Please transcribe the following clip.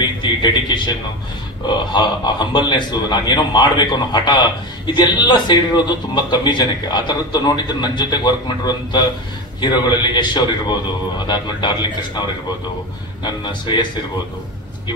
ಪ್ರೀತಿ, dedication, humbleness, ನಾನು ಏನೋ ಮಾಡ್ಬೇಕು ಅನ್ನೋ ಹಠ, ಇದೆಲ್ಲ ಸೇರಿರೋದು ತುಂಬಾ ಕಮ್ಮಿ ಜನಕ್ಕೆ. ಆ ತರದ್ದು ನೋಡಿದ್ರೆ ನನ್ನ ಜೊತೆಗೆ ವರ್ಕ್ ಮಾಡಿರುವಂತ ಹೀರೋಗಳಲ್ಲಿ ಯಶ್ ಅವ್ರು ಇರ್ಬೋದು, ಅದಾದ್ಮೇಲೆ ಡಾರ್ಲಿಂಗ್ ಕೃಷ್ಣ ಅವ್ರು ಇರ್ಬೋದು, ನನ್ನ ಶ್ರೇಯಸ್ ಇರ್ಬೋದು.